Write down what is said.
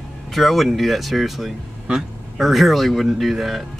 Drew, I wouldn't do that seriously. Huh? I really wouldn't do that.